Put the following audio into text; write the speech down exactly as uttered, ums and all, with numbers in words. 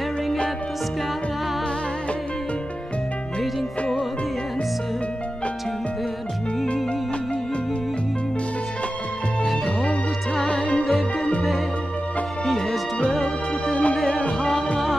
Staring at the sky, waiting for the answer to their dreams. And all the time they've been there, he has dwelt within their hearts.